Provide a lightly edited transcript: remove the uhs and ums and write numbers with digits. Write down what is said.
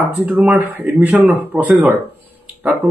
যিটো তোমাৰ admission process হয়, তাত।